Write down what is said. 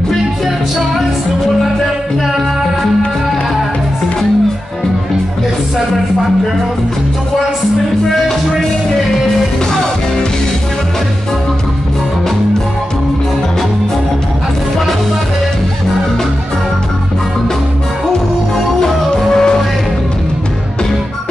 Pick your choice, the one of them nice. It's seven fat girls to one slim brethren. Oh. I said, one. Ooh, oh, yeah.